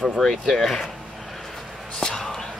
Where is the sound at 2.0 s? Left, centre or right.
Centre.